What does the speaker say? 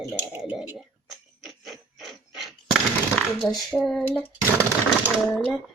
Le le le. Bu da şöyle. Şöyle.